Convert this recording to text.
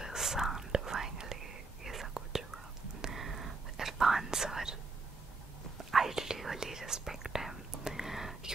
Sound finally ये सब कुछ हुआ। Irfan sir, I really respect him.